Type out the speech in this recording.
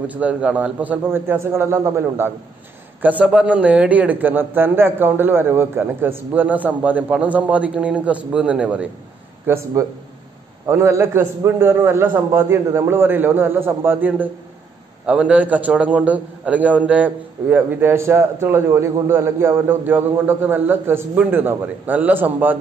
കാണാം. അല്പസ്വല്പം വ്യത്യാസങ്ങളെല്ലാം തമ്മിലുണ്ടാകും. കസബ് പറഞ്ഞാൽ നേടിയെടുക്കുന്ന, തന്റെ അക്കൗണ്ടിൽ വരവ് വെക്കാൻ. കസ്ബ് പറഞ്ഞാൽ സമ്പാദ്യം, പണം സമ്പാദിക്കണേനും കസ്ബ് എന്ന് തന്നെ പറയും. കസ്ബ്, അവന് നല്ല കസ്ബ് ഉണ്ട് പറഞ്ഞാൽ നല്ല സമ്പാദ്യമുണ്ട്. നമ്മൾ പറയില്ല അവന് നല്ല സമ്പാദ്യമുണ്ട്, അവന്റെ കച്ചവടം കൊണ്ട് അല്ലെങ്കിൽ അവന്റെ വിദേശത്തുള്ള ജോലി കൊണ്ട് അല്ലെങ്കിൽ അവന്റെ ഉദ്യോഗം കൊണ്ടൊക്കെ നല്ല കസ്ബുണ്ട് എന്നാ പറയും, നല്ല സമ്പാദ്യം.